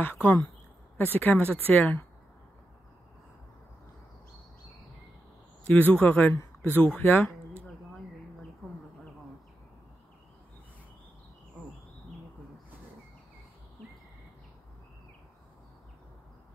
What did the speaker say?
Ach komm, lass dir keinem was erzählen. Die Besucherin, Besuch, ja? Lieber da reingehen, weil die kommen gleich alle raus. Oh,